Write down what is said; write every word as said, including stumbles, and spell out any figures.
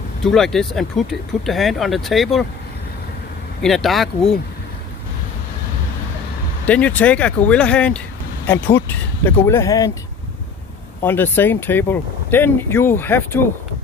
Do like this and put, put the hand on the table in a dark room. Then you take a gorilla hand and put the gorilla hand on the same table. Then you have to.